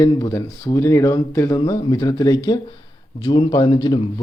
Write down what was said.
ബുധൻ. സൂര്യൻ ഇടവത്തിൽ നിന്ന് മിഥുനത്തിലേക്ക് ജൂൺ 15-നും.